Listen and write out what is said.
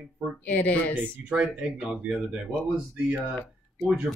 It is. You tried eggnog the other day. What was your